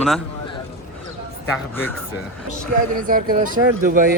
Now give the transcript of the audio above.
Starbucks. Hoş geldiniz arkadaşlar Dubai'ye.